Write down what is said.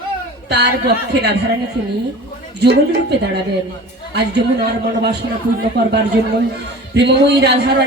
তার বক্ষে রাধারানীকে নিয়ে যুগল রূপে দাঁড়াবেন। আজ যমুনার মনোবাসনা পূর্ণ করবার জন্য প্রেমময়ী রাধারানী।